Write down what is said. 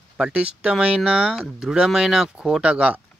పటిష్టమైన దృఢమైన కోటగా.